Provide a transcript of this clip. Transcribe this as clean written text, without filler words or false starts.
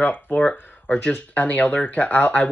Up for it, or just any other. I